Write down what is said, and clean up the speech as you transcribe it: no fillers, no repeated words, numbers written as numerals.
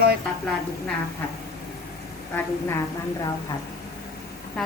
ร่อยปลาดุกนาผัด ปลาดุกนาบ้านเราผัด